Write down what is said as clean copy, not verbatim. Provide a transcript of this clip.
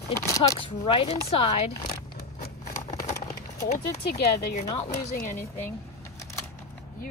It tucks right inside, holds it together, you're not losing anything. You